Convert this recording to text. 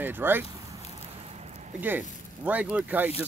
Edge, right? Again, regular kite, just